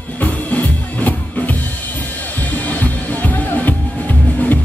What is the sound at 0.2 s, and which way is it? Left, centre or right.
Music, left.